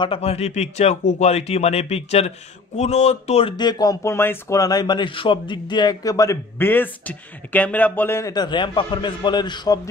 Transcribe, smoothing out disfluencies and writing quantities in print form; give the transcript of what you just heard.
ফাটাফাটি picture quality, মানে picture কোনো তোর দিয়ে কম্প্রোমাইজ করা নাই, মানে সব দিক দিয়ে একেবারে বেস্ট। ক্যামেরা বলেন, এটা র্যাম পারফরমেন্স বলেন, সব।